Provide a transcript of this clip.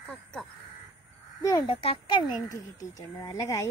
കക്ക. ഇത് കണ്ടോ, കക്ക തന്നെ എനിക്ക് കിട്ടിയിട്ടുണ്ട്. നല്ല കാര്യം.